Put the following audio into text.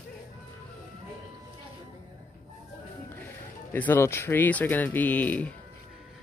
These little trees are going to be